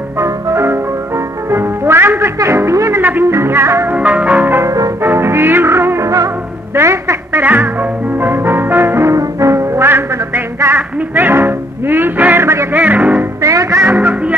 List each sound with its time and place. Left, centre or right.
0.2 s music: right
3.0 s music: right
3.9 s music: centre
4.6 s music: right
5.0 s music: right
7.4 s music: right
9.1 s music: right
11.1 s music: right
13.4 s music: right